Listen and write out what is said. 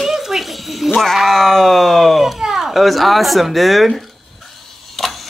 Wait, wait, wait. Wow. That was awesome, dude.